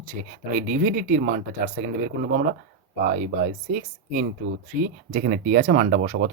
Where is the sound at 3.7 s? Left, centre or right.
Right.